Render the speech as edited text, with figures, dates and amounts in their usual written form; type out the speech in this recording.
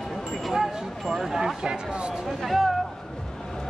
Don't be going too far too fast.